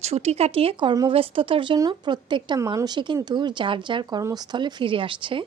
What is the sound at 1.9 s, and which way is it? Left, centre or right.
Speech, right.